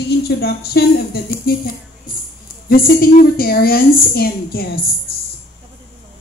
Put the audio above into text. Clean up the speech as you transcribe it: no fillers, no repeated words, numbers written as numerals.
The introduction of the dignitaries, visiting Rotarians, and guests.